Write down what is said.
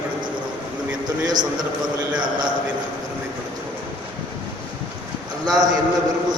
இன்னும் எத்தனையோ சந்தர்ப்பங்களில் அல்லாஹ்வை நாம் பெருமைப்படுத்துகிறோம். அல்லாஹ் என்ன விரும்புகிறான்?